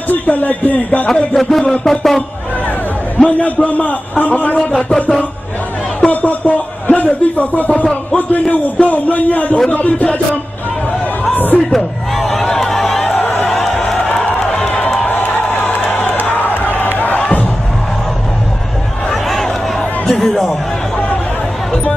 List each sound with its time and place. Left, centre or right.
0.1 s a man's voice: left
1.3 s speech: centre
3.2 s a man's voice: left
4.6 s music: left
6.2 s a man's voice: left
9.7 s music: left
11.3 s music: left
11.7 s speech: centre
12.6 s a sound: centre
13.0 s a sound: left
13.5 s music: centre
15.5 s a sound: left
19.2 s a sound: centre